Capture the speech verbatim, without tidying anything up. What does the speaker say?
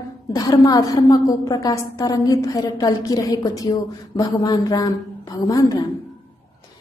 धर्म अधर्मको प्रकाश तरङ्गित भएर टल्किरहेको थियो। भगवान राम, भगवान राम।